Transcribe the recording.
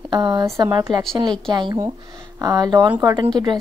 Summer collection लेके आई हूँ। Lawn cotton के।